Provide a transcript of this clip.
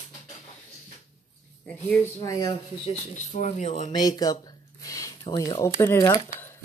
And here's my Physicians Formula makeup. And when you open it up,